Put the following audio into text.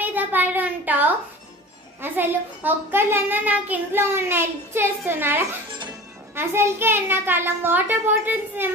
మీద పడి ఉంటావు. అసలు ఒక్కళ్ళన్నా నాకు ఇంట్లో ఉన్న హెల్ప్ చేస్తున్నారా? అసలుకే ఎండాకాలం వాటర్ బాటిల్స్.